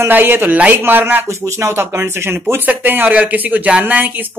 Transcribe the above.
पसंद आई है तो लाइक मारना, कुछ पूछना हो तो आप कमेंट सेक्शन में पूछ सकते हैं। और अगर किसी को जानना है कि इस